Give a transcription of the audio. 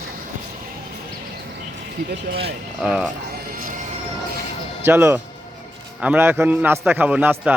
শীতের সময়। চলো আমরা এখন নাস্তা খাবো, নাস্তা।